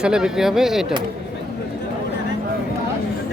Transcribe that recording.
হলে বিক্রি হবে এইটা।